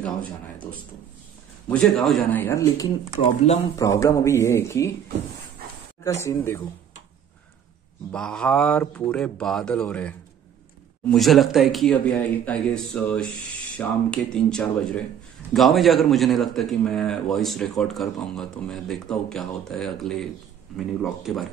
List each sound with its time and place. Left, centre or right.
0.0 s a man's voice: centre
6.2 s speech: centre
8.1 s a man's voice: centre